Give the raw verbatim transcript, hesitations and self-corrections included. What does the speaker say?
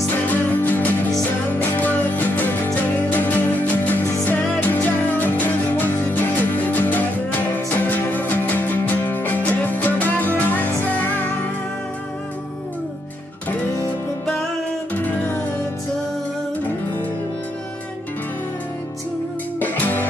Stand. Son's working for the Daily Mail. It's a steady job, but he wants to be a paperback writer. Paperback writer. Paperback writer. Paperback writer.